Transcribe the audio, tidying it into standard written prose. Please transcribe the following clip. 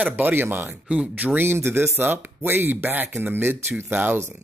I had a buddy of mine who dreamed this up way back in the mid-2000s.